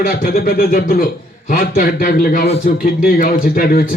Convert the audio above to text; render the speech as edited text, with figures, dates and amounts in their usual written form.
కూడా పెద్ద పెద్ద జబ్బులు, హార్ట్ అటాక్లు కావచ్చు, కిడ్నీ కావచ్చు, ఇట్లాంటివి.